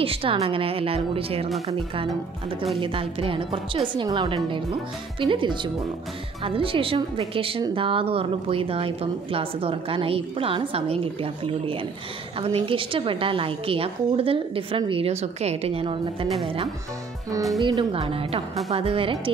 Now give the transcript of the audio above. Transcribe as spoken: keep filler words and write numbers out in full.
ഇഷ്ടമാണ് അങ്ങനെ എല്ലാവരും കൂടി ചേർന്നൊക്കെ നിൽക്കാനും, അതൊക്കെ വലിയ താല്പര്യമാണ്. കുറച്ച് ദിവസം ഞങ്ങൾ അവിടെ ഉണ്ടായിരുന്നു, പിന്നെ തിരിച്ചു പോന്നു. അതിനുശേഷം വെക്കേഷൻ ദാ എന്ന് പറഞ്ഞു പോയി. ദാ ഇപ്പം ക്ലാസ് തുറക്കാനായി. ഇപ്പോഴാണ് സമയം കിട്ടിയത് അപ്ലോഡ് ചെയ്യാൻ. അപ്പോൾ നിങ്ങൾക്ക് ഇഷ്ടപ്പെട്ടാൽ ലൈക്ക് ചെയ്യുക. കൂടുതൽ ഡിഫറെൻറ്റ് വീഡിയോസൊക്കെ ആയിട്ട് ഞാൻ ഉടനെ തന്നെ വരാം. വീണ്ടും കാണാം കേട്ടോ. അപ്പോൾ അതുവരെ.